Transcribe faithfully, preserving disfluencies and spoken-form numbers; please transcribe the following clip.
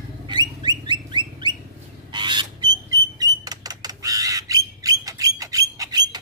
(no speech)